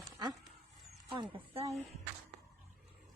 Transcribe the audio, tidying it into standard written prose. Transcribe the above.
อ่ะ ฮ้อนก็ใส่